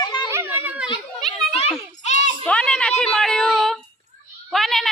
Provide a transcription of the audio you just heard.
કોને નથી મળ્યું? કોને?